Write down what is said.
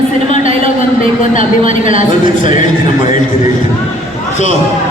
Cinema dialogue ಒಂದು ಬೇಕು ಅಂತ ಅಭಿಮಾನಿಗಳ ಆಸೆ. ಒಂದು ನಿಮಿಷ, ಹೇಳ್ತೀನಮ್ಮ, ಹೇಳ್ತೀನಿ, ಹೇಳ್ತೀನಿ. ಸೊ.